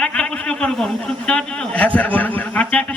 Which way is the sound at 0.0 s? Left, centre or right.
Left.